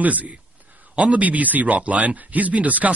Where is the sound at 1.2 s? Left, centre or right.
Right.